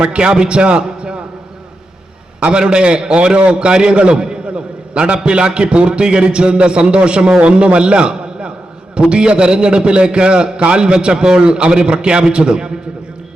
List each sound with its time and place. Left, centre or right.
0.0 s a man's voice: right
2.5 s a man's voice: right